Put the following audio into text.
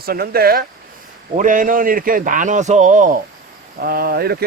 했었는데 올해는 이렇게 나눠서 이렇게.